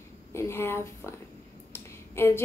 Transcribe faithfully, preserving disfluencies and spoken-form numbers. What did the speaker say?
and have fun. And